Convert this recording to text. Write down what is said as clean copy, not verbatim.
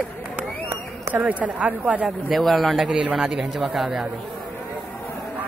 चल भाई चल, आगे को आ जा। देव वाला लौंडा की रील बना दी बहन चौका आगे आगे।